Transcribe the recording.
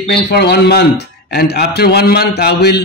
Treatment for 1 month, and after 1 month I will.